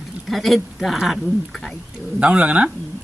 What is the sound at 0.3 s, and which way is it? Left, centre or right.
Speech, centre.